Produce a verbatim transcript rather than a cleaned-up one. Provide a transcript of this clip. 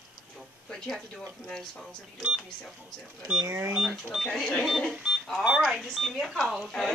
But you have to do it from those phones. If you do it from your cell phones, it don't go through. Very. Okay. All right, just give me a call, okay?